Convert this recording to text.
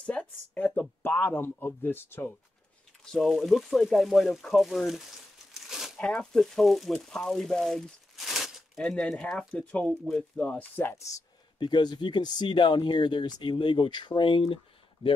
Sets at the bottom of this tote. So it looks like I might have covered half the tote with polybags and then half the tote with sets. Because if you can see down here, there's a Lego train.